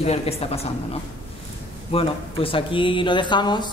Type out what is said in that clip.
Ver qué está pasando, ¿no? Bueno, pues aquí lo dejamos.